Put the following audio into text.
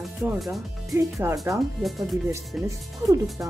Sonra tekrardan yapabilirsiniz. Kuruduktan